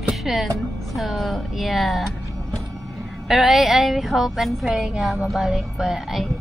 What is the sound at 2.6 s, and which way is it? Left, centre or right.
Vehicle, right.